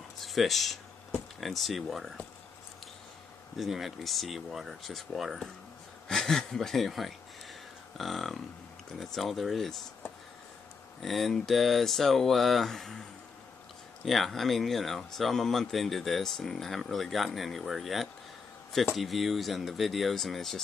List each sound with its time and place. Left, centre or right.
0.2 s speech: centre
3.5 s speech: centre
11.0 s speech: centre
14.0 s speech: centre